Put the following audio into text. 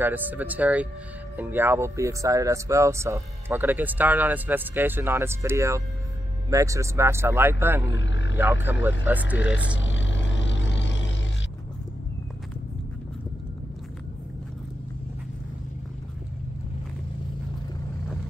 At the cemetery, and y'all will be excited as well. So we're gonna get started on this investigation on this video. Make sure to smash that like button. Y'all come with. Let's do this.